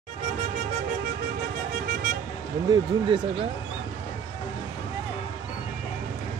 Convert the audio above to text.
ముందు జూమ్ చేశాక.